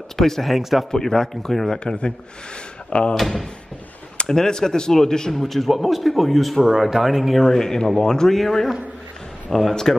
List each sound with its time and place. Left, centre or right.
0.2 s speech: centre
0.6 s speech: centre
0.9 s speech: centre
1.4 s speech: centre
2.9 s speech: left
3.2 s speech: centre
4.3 s speech: left
5.3 s speech: centre
6.6 s speech: centre
7.4 s speech: centre